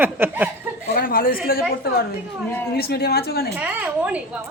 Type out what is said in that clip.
ওখানে ভালো স্কুল আছে, পড়তে পারবে। ইংলিশ মিডিয়াম আছে ওখানে? হ্যাঁ, অনেক বাবা।